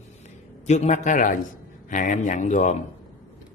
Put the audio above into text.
Trước mắt là hàng em nhận gồm.